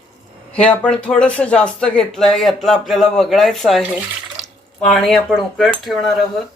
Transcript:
हे आपण थोडंसं जास्त घेतलं आहे, यातलं आपल्याला वगळायचं आहे. पाणी आपण उकळत ठेवणार आहोत.